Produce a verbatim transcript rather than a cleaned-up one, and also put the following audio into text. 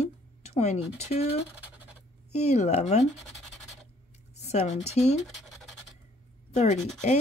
twenty-two, eleven, seventeen, thirty-eight.